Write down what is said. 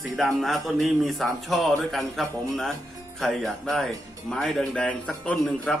สีดำนะต้นนี้มี3ช่อด้วยกันครับผมนะใครอยากได้ไม้แดงๆสักต้นหนึ่งครับ